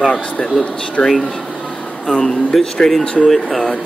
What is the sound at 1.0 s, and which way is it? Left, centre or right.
Speech, left.